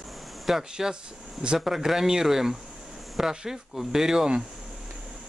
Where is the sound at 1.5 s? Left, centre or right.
Centre.